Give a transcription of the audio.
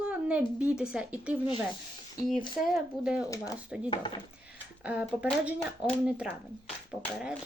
Не бійтеся йти в нове. І все буде у вас тоді добре. Попередження Овни, травень. Попередження.